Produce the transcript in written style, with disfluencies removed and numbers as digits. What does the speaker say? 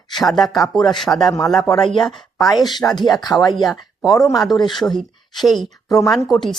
সাদা কাপড় আর সাদা মালা পরাইয়া পায়েস রাধিয়া খাওয়াইয়া পরম আদরের সহিত সেই প্রমাণকোটির।